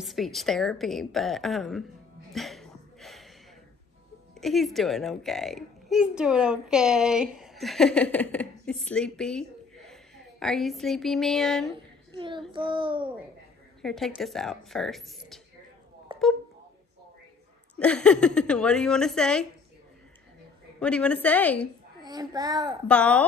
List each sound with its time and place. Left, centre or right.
0.0 s a woman's voice: centre
2.3 s a sound: centre
4.4 s a child's voice: centre
12.4 s a child's voice: centre
13.8 s a woman's voice: centre
16.1 s a sound: centre
17.7 s a woman's voice: centre
20.8 s a woman's voice: centre
22.0 s a child's voice: centre
22.8 s a woman's voice: centre